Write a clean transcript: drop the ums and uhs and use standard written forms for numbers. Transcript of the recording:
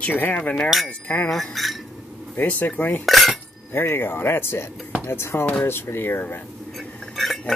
What you have in there is kind of basically, there you go, that's it. That's all there is for the air vent.